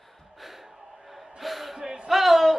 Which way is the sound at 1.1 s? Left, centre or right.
Centre.